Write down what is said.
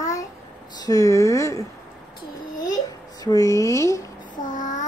2, 2, 3, 4.